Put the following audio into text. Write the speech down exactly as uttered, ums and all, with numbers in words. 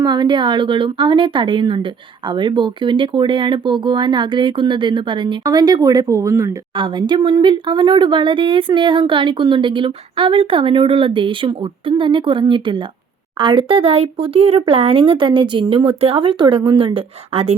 അവന്റെ ആളുകളും അവനെ തടയുന്നുണ്ട്. അവൾ ബോക്യുവിന്റെ കൂടെയാണ് പോകുവാൻ ആഗ്രഹിക്കുന്നതെന്ന് പറഞ്ഞ് അവന്റെ കൂടെ പോകുന്നുണ്ട്. അവന്റെ മുൻപിൽ അവനോട് വളരെ സ്നേഹം കാണിക്കുന്നുണ്ടെങ്കിലും അവൾക്ക് അവനോടുള്ള ദേഷ്യം ഒട്ടും തന്നെ കുറഞ്ഞിട്ടില്ല. അടുത്തതായി പുതിയൊരു പ്ലാനിങ് തന്നെ ജിന്നുമൊത്ത് അവൾ തുടങ്ങുന്നുണ്ട്. അതിന്.